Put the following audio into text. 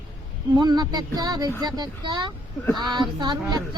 মোন্নাত একটা, রেজ্জাক একটা, আর সারুল একটা।